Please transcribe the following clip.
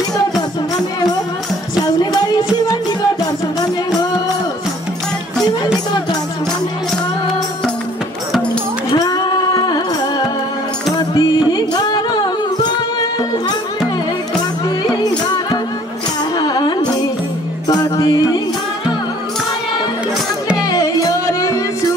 दर्शन गर्ने हो, साउनी गई शिवजीको दर्शन गर्ने हो, शिवजीको दर्शन गर्ने हो। कति गरम बयान हामीले, कति गरम कहानी, कति गरम बयान हामीले यो।